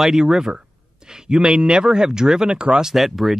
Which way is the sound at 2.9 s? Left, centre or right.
Centre.